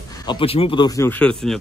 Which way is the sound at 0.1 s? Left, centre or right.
Centre.